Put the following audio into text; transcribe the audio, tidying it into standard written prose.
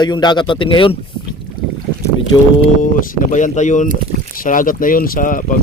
Yung dagat natin ngayon. Medyo sinabayan tayo sa dagat na yun sa pag.